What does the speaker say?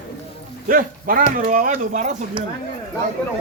Bara no ro awa do bara so bien.